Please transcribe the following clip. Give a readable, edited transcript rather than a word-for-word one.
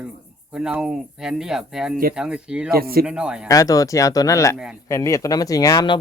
เพิ่นเอาแผ่นเรียบแผ่นสังกะสีร่องน้อยๆ อะ ตัวที่เอาตัวนั้นแหละ แม่น แผ่นเรียบตัวนั้นมันสิงามเนาะ.